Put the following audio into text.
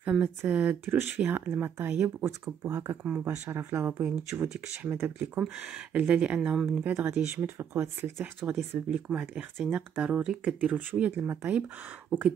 فما تديروش فيها الماء طايب وتكبوها هكاك مباشرة في لافابو، يعني تشوفوا ديك الشحمه دابت لكم، لا، لأنه من بعد غادي يجمد في القوادس لتحت وغادي يسبب لكم واحد الاختناق. ضروري كديروا شوية د الماء طايب.